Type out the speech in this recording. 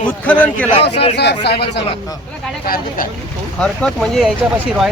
उत्खनन केलं. हरकत म्हणजे याच्यापाशी.